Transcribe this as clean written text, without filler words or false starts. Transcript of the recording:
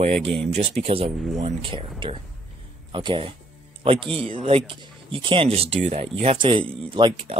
Away a game just because of one character. Okay? Like, you can't just do that. You have to, like, a